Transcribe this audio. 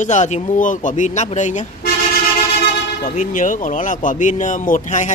Giờ thì mua quả pin lắp vào đây nhé. Quả pin nhớ của nó là quả pin 12.